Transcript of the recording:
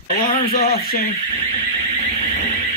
Alarm's off, Shane.